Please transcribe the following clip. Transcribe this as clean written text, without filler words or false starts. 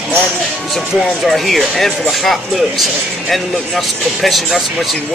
Arms and forearms are here, and for the hot looks, and the look not so professional, not so much.